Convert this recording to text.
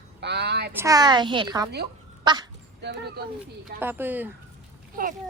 ไป ใช่เห็ดครับ ไป เดินไปดูตัวที่สี่กัน ปลาปือ เห็ด